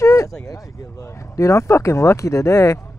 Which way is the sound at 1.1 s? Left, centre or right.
Left.